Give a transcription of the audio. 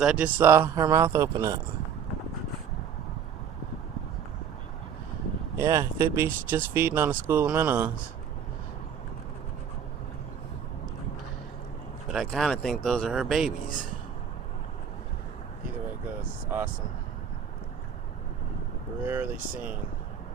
I just saw her mouth open up. Yeah, could be she's just feeding on the school of minnows. But I kind of think those are her babies. Either way it goes, it's awesome. Rarely seen.